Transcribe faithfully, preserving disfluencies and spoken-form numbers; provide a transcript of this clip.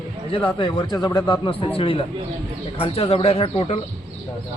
हे जे दात आहे, वरच्या जबड्यात दात नसते शेळीला, ते खालच्या जबड्यात ह्या टोटल.